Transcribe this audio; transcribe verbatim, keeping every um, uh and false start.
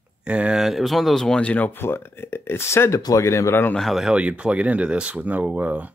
And it was one of those ones, you know, pl- it said to plug it in, but I don't know how the hell you'd plug it into this with no uh,